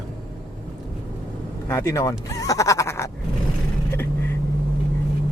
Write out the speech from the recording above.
หาที่นอน